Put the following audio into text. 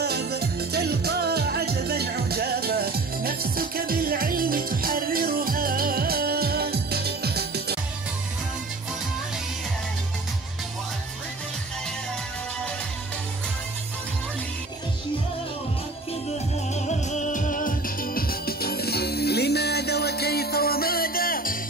تلقى عجبا عجابا، نفسك بالعلم تحررها. لماذا وكيف وماذا؟